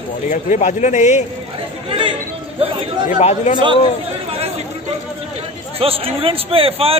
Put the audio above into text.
Bodyguard कुठे? बाजूला नाही, हे बाजूला ना हो. सर, स्टूडेंट्स पे एफआईआर.